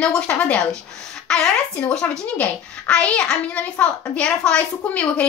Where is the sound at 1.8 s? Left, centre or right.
Centre.